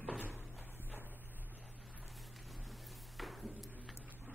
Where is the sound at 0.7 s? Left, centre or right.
Right.